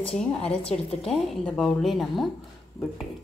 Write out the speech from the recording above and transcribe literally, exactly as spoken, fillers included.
அரைச்சி எடுத்துட்டேன். இந்த பவுல்லையும் நம்ம விட்டு.